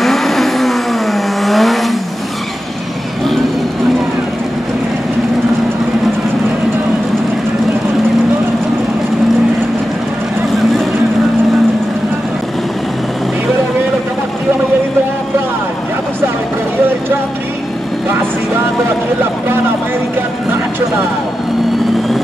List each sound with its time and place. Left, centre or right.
0.0 s vehicle: centre